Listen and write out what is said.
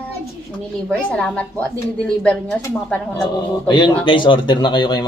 Unilever, salamat po at dinideliver nyo sa mga panahon nagugutom po ako. Ayun guys, order na kayo kay